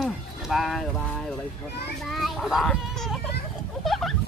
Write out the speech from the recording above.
Bye bye, bye bye, bye bye. Bye bye.